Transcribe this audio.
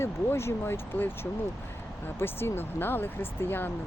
Божі мають вплив, чому постійно гнали християн.